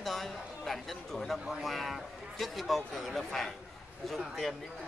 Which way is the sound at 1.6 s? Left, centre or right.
Centre.